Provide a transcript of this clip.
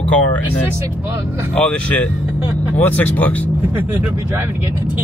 Car and then $6. All this shit. What's $6? It'll be driving to get in the